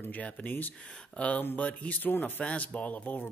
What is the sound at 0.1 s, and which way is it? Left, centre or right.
Speech, left.